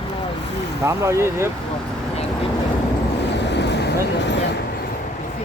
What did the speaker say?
320